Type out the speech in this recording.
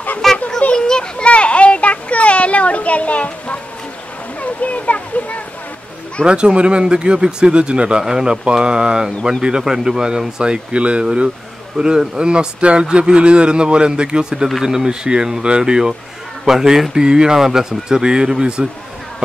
Duck കുഞ്ഞ് duck എല്ലാം ഓടിക്കല്ലേ? ഇവിടെ ചുമരും എന്തൊക്കെയോ ഫിക്സ് ചെയ്ത് വെച്ചിട്ടുണ്ട് കേട്ടോ. അങ്ങനെ വണ്ടിയുടെ ഫ്രണ്ട് ഭാഗം, സൈക്കിള്, ഒരു നൊസ്റ്റാൾജിയ ഫീൽ തരുന്ന പോലെ എന്തൊക്കെയോ സെറ്റ് ചെയ്ത് വെച്ചിട്ടുണ്ട്. മെഷീൻ, റേഡിയോ, പഴയ TV കാണാൻ രസമുണ്ട്. ചെറിയൊരു പീസ്.